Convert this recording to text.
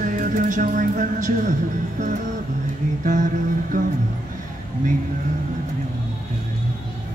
Yêu thương trong anh vẫn chưa vỡ, bởi vì ta đâu có một mình ở mất nhau một đời.